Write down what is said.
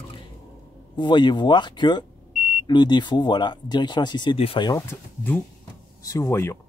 Vous voyez voir que le défaut, voilà, direction assistée défaillante, d'où ce voyant.